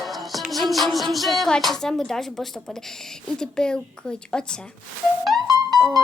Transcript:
Короче, це ми даже просто паде. І тепер оце.